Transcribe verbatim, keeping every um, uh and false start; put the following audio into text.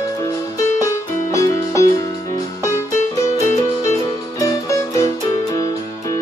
(no speech)